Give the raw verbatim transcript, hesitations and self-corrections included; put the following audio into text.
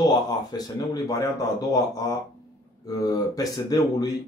Doua a F S N-ului, varianta a doua a P S D-ului.